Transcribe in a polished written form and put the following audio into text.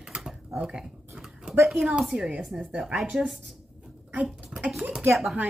Okay. But in all seriousness, though, I can't get behind